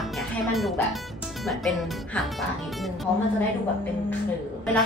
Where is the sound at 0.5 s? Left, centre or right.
Centre.